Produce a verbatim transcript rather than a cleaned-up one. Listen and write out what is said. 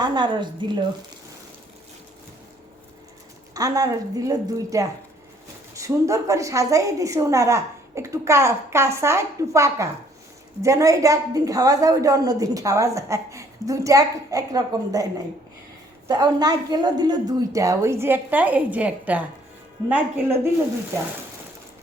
আনারস দিল, আনারস দিল দুইটা, সুন্দর করে সাজাইয়ে দিছে ওনারা, একটু কাঁচা একটু পাকা, যেন এইটা একদিন খাওয়া যায় ওইটা অন্যদিন খাওয়া যায়, দুইটা এক একরকম দেয় নাই। তা নারকেলও দিল দুইটা, ওই যে একটা এই যে একটা, নারকেলও দিল দুইটা।